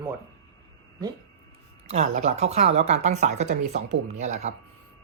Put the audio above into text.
หมด นี่ หลักๆคร่าวๆแล้วการตั้งสายก็จะมี 2 ปุ่มนี้แหละครับ